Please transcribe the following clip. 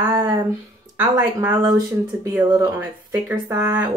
I like my lotion to be a little on a thicker side.